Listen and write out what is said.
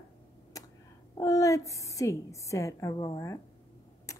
Let's see, said Aurora.